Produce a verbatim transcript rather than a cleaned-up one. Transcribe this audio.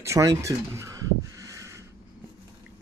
Trying to.